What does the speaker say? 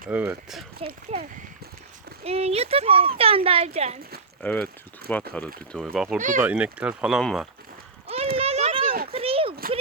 Evet. YouTube'a mı göndereceksin? Evet, YouTube'a atarız videoyu. Bak orada da inekler falan var.